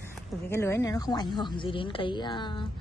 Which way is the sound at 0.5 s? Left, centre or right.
Centre.